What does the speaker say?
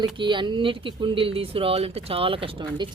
అన్నిటికీ కుండీలు తీసుకురావాలంటే చాలా కష్టం అండి.